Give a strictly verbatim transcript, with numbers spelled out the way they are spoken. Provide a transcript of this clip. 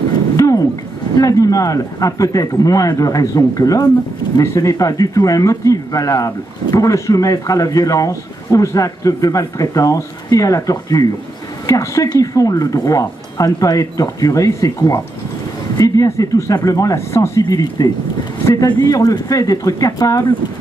Donc, l'animal a peut-être moins de raison que l'homme, mais ce n'est pas du tout un motif valable pour le soumettre à la violence, aux actes de maltraitance et à la torture. Car ce qui fonde le droit à ne pas être torturé, c'est quoi? Eh bien, c'est tout simplement la sensibilité, c'est-à-dire le fait d'être capable.